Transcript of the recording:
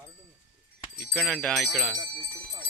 ఇక్కడ అంట ఇక్కడ.